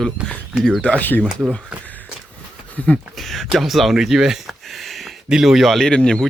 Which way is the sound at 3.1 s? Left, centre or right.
Centre.